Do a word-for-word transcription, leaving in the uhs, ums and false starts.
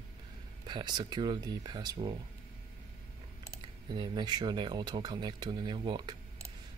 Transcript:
Security password, and then make sure they auto connect to the network.